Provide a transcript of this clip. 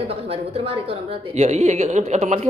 Bakal mari muter mari kono berarti. Ya iya, otomatis.